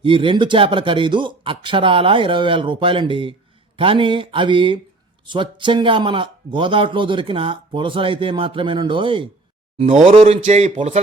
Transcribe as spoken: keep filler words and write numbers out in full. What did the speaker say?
ఈ రెండు చేపల ఖరీదు అక్షరాల ఇరవై వేల రూపాయలండి. కానీ అవి స్వచ్ఛంగా మన గోదావరిలో దొరికిన పులసలైతే మాత్రమేనండోయ్. నోరూరించే ఈ పులసలు.